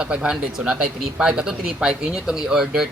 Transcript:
500, so natay 35. Katong 35 inyo tong i-order.